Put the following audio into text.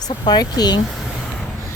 Sa parking.